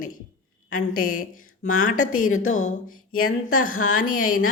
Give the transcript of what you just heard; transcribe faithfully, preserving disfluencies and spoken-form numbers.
అంటే మాట తీరుతో ఎంత హాని అయినా.